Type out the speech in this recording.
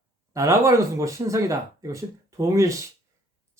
나라고 하는 것은 곧 신성이다. 이것이 동일시.